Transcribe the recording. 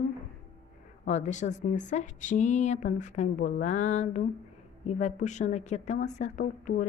Ó, deixa as linhas certinhas pra não ficar embolado. E vai puxando aqui até uma certa altura.